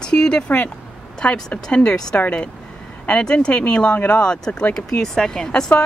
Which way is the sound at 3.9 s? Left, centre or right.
Left.